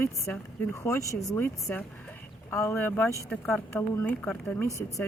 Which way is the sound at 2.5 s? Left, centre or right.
Left.